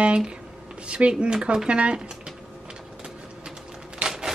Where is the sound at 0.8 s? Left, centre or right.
Right.